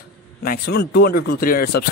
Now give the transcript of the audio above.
Maximum 200 to 300.